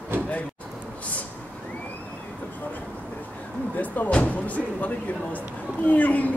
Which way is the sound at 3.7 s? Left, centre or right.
Left.